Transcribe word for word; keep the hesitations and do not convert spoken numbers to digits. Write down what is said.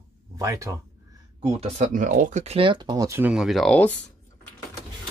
Weiter. Gut, das hatten wir auch geklärt. Machen wir Zündung mal wieder aus.